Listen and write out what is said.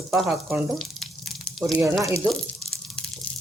ಸ್ವಲ್ಪ ಹಾಕ್ಕೊಂಡು ಹುರಿಯೋಣ. ಇದು.